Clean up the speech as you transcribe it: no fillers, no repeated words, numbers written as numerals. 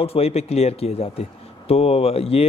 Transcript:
वहीं पे क्लियर किए जाते। तो ये।